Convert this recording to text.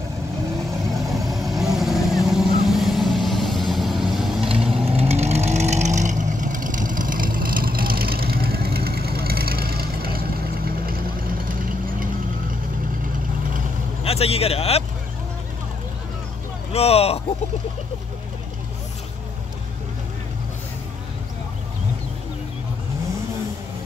That's how you get it up. No.